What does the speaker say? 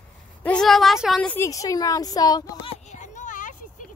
This is our last round. This is the extreme round, so. No, I actually think.